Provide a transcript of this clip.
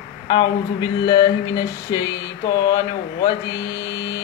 أعوذ بالله من الشيطان الرجيم.